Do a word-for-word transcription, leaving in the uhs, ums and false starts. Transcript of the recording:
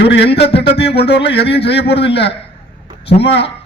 இவர் எந்த திட்டத்தையும் கொண்டு வரல, எதையும் செய்ய போறது இல்ல. சும்மா.